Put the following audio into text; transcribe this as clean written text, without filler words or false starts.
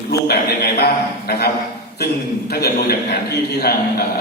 รูปแบบยังไงบ้างนะครับ ซึ่งถ้าเกิดดูจากแผนที่ที่ทาง